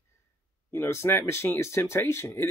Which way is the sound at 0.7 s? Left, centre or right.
Left.